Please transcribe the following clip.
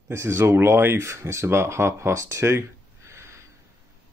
This is all live. It's about 2:30.